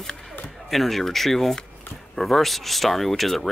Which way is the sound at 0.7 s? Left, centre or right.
Centre.